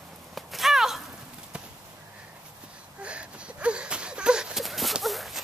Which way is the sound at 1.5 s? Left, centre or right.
Centre.